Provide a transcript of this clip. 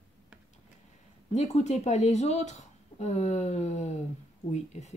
N'écoutez pas les autres. Oui,